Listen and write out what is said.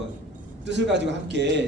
뜻을 가지고 함께.